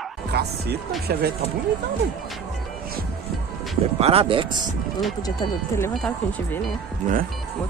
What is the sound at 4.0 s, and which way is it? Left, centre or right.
Speech, right.